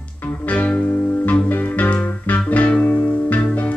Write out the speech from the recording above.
(no speech)